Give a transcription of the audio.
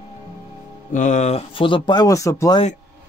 For the power supply,